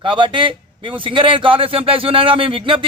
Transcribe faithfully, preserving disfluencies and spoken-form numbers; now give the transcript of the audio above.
కాబట్టి మేము Singareni collieries employees యూనియన్గా మేము విజ్ఞప్తి.